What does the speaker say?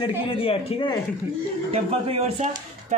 लड़की ने दिया, ठीक है, डब्बा कोई और सा।